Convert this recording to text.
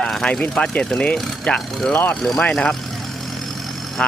ไฮวินฟ้าเจ็ดตัวนี้จะรอดหรือไม่นะครับ